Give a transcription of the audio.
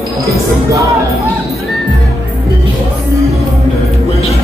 I think some God.